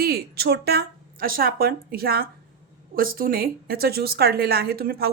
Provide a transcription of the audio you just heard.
छोट्या अशा आपण ह्या वस्तूने याचा ज्यूस काढलेला आहे. तुम्ही पाहू.